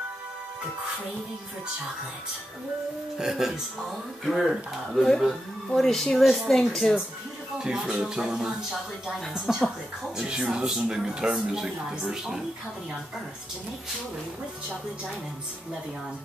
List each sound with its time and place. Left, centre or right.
3.2 s speech: centre
6.7 s speech: centre
7.5 s speech: centre
9.5 s speech: centre
10.1 s speech: centre